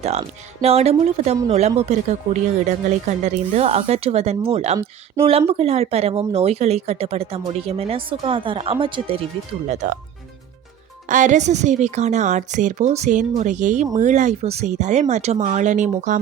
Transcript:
நாடு முழுவதும் நுளம்பு பெருக்கக்கூடிய இடங்களை கண்டறிந்து அகற்றுவதன் மூலம் நுளம்புகளால் பரவும் நோய்களை கட்டுப்படுத்த முடியும் என சுகாதார அமைச்சு தெரிவித்துள்ளது. அரசு சேவைக்கான ஆட்சேர்ப்பு செயன்முறையை மீளாய்வு செய்தல் மற்றும் ஆளணி முகாம்.